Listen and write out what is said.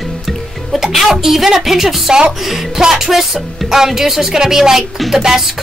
Without even a pinch of salt, plot twist, Deuce is gonna be like the best.